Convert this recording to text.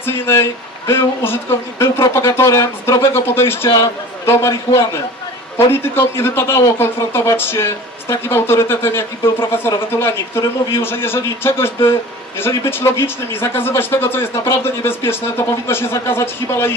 Był propagatorem zdrowego podejścia do marihuany. Politykom nie wypadało konfrontować się z takim autorytetem, jakim był profesor Vetulani, który mówił, że jeżeli być logicznym i zakazywać tego, co jest naprawdę niebezpieczne, to powinno się zakazać.